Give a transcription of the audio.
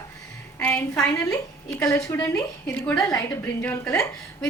And finally ఈ colour చూడండి, ఇది కూడా light brinjal colour with.